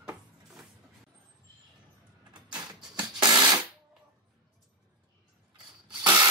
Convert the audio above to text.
(no speech)